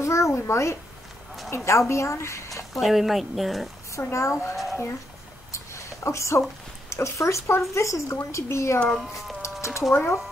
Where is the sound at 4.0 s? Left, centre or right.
Left.